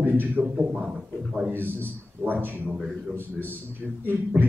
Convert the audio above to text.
Política tomada por países latino-americanos nesse sentido implica.